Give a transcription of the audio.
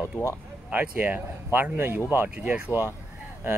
多，而且《华盛顿邮报》直接说。